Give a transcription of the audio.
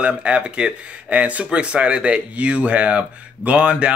Advocate, and super excited that you have gone down.